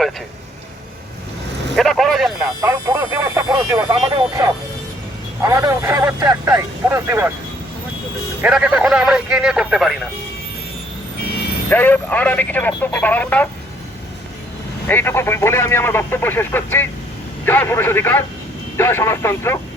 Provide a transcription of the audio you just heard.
হয়েছে। এটা করা যায় না, কারণ পুরুষ দিবসটা পুরুষ দিবস, আমাদের উৎসব, আমাদের উৎসব হচ্ছে একটাই, পুরুষ দিবস। এটাকে কখনো আমরা এগিয়ে নিয়ে করতে পারি না। যাই হোক, আর আমি কিছু বক্তব্য বাড়াবো না, এইটুকু বলে আমি আমার বক্তব্য শেষ করছি। জয় পুরুষ অধিকার, জয় সমাজতন্ত্র।